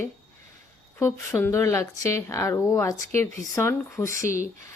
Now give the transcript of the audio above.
খুব সুন্দর লাগছে। আর ও আজকে ভীষণ খুশি।